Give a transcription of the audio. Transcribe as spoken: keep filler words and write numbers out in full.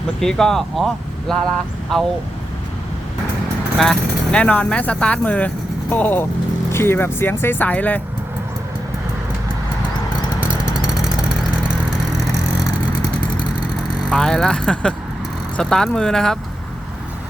เมื่อกี้ก็ อ๋อ ลาลา เอา มาแน่นอนแม้สตาร์ทมือ โอ้โหขี่แบบเสียงใส ๆ เลย ไปละ สตาร์ทมือนะครับ